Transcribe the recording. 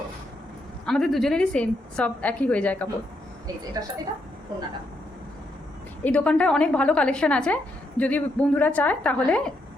আমাদের দুজনেরই সেম, সব একই হয়ে যায় কাপড়। এই যে এটার সাথে এটা ওড়নাটা। এই দোকানটায় অনেক ভালো কালেকশন আছে, যদি বন্ধুরা চায় তাহলে।